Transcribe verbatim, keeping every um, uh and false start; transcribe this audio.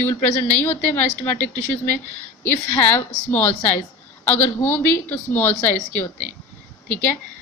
Present नहीं होते meristematic tissues में। If have small size, अगर हों भी तो स्मॉल साइज़ के होते हैं, ठीक है।